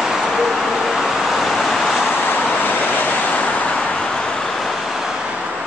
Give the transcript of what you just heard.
(no speech)